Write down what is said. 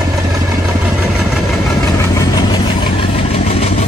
(no speech)